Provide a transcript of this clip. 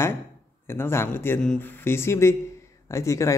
Để nó giảm cái tiền phí ship đi. Đấy, thì cái này.